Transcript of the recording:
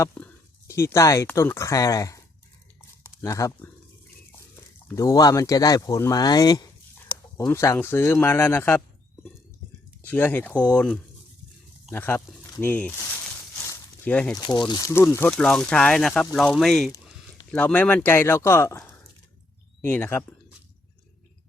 ที่ใต้ต้นแคร นะครับ ดูว่ามันจะได้ผลไหม ผมสั่งซื้อมาแล้วนะครับ เชื้อเห็ดโคน นะครับ นี่ เชื้อเห็ดโคนรุ่นทดลองใช้นะครับ เราไม่มั่นใจเราก็ นี่นะครับ